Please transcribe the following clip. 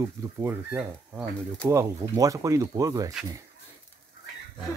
Do porco aqui, ó. Ah, meu Deus. Mostra o corinho do porco, velho. Assim.